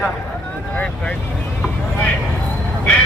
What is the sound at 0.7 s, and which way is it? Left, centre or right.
Speech, centre.